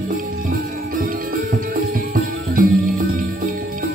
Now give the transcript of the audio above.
(no speech)